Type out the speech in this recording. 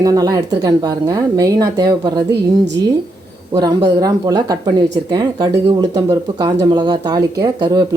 என்னென்னலாம் எடுத்திருக்கேன்னு பாருங்கள். மெயினாக தேவைப்படுறது இஞ்சி ஒரு 50 கிராம் போல் கட் பண்ணி வச்சுருக்கேன். கடுகு, உளுத்தம்பருப்பு, காஞ்ச மிளகா தாளிக்க, கருவேப்பிலை.